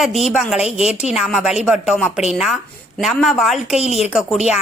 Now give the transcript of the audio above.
தீபங்களை ஏற்றி நாம வழிபட்டோம் அப்படின்னா நம்ம வாழ்க்கையில் இருக்கக்கூடிய